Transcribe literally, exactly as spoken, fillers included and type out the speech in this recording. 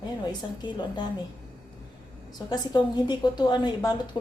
Ayan o, isang kilo, ang dami. So, kasi kung hindi ko to, ano, ibalot ko.